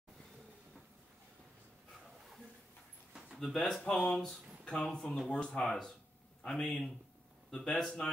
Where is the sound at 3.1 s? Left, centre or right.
Centre.